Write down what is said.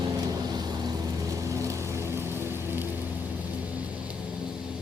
(no speech)